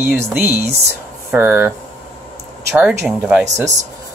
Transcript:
Use these for charging devices.